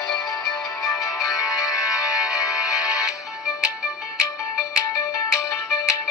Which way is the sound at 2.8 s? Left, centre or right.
Right.